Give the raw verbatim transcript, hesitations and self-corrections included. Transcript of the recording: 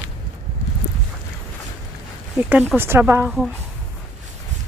Gikan ko sa trabaho.